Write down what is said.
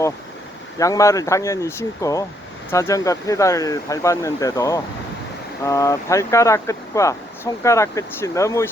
양말을 당연히 신고 자전거 페달을 밟았는데도 발가락 끝과 손가락 끝이 너무